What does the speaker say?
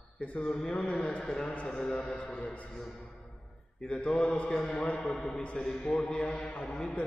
Que se durmieron en la esperanza de la resurrección, y de todos los que han muerto en tu misericordia, admite.